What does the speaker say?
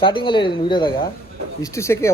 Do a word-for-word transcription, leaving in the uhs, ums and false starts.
ಸ್ಟಾರ್ಟಿಂಗಲ್ಲಿ ಹೇಳಿದ್ದೀನಿ ವಿಡಿಯೋದಾಗ, ಇಷ್ಟು ಸೆಕೆ.